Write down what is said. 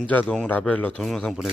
군자동 라벨로 동영상 보내.